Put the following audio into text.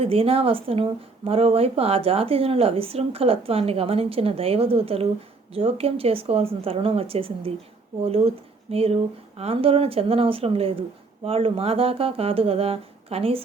దీనావస్థను, మరోవైపు ఆ జాతి జనుల విశృంఖలత్వాన్ని గమనించిన దైవదూతలు జోక్యం చేసుకోవాల్సిన తరుణం వచ్చేసింది. ఓ లూత్! మీరు ఆందోళన చెందనవసరం లేదు. వాళ్ళు మా దాకా కాదు గదా, కనీసం.